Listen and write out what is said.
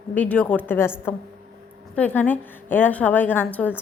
Video করতে ব্যস্ত। তো এখানে এরা সবাই গান চলছে।